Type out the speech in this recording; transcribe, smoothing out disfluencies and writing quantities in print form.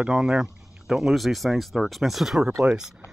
On there. Don't lose these things. They're expensive to replace.